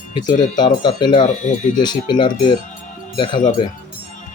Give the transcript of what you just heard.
ভিতরে তারকা প্লেয়ার ও বিদেশি প্লেয়ারদের দেখা যাবে।